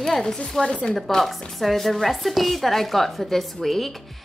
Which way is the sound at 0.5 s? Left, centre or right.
Centre.